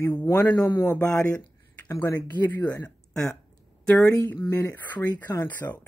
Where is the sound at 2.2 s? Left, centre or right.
Left.